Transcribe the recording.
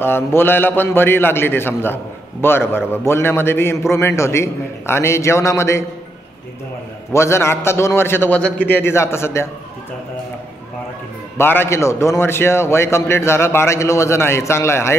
बोलायला पण बरी लागली ते समजा. बरं बरं बरं बोलण्यामध्ये बी इम्प्रूव्हमेंट होती. Improvement आहे. आणि जेवणामध्ये? एकदम वाढलं. वजन आत्ता 2 वर्ष तर वजन किती आहे तिचं आता सध्या? तिथं आता 12 किलो आहे. 12 किलो. 2 वर्ष वय कंप्लीट झालं, 12 किलो वजन आहे, चांगलं आहे. हाईट.